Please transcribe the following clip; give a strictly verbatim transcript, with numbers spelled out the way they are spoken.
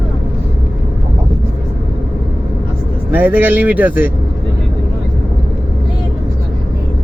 না, এদিকে লিমিট আছে।